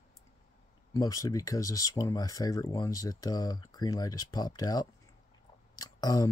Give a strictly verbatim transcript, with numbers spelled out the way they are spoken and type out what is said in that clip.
Mostly because this is one of my favorite ones that uh, Greenlight has popped out. Um,